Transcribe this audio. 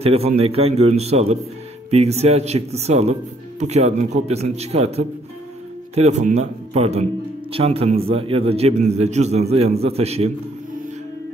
Telefonun ekran görüntüsü alıp, bilgisayar çıktısı alıp, bu kağıdın kopyasını çıkartıp telefonuna, pardon, çantanıza ya da cebinize, cüzdanınıza, yanınıza taşıyın.